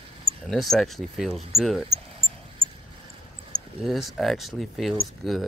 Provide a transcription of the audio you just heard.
And this actually feels good. This actually feels good.